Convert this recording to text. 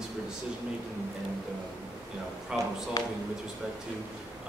For decision making and problem solving with respect to